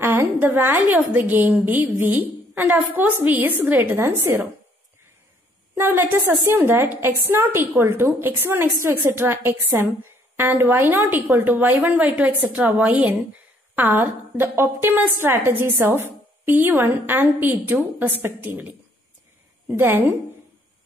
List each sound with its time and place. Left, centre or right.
0.0 s a woman's voice: right
5.8 s a woman's voice: right
19.8 s a woman's voice: right